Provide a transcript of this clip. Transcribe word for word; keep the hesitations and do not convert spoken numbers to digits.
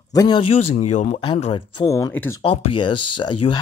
When you're using your Android phone, it is obvious you